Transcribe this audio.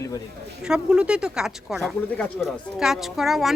সবগুলোতেই তো কাজ করা। সবগুলোতে কাজ করা আছে। কাজ করা।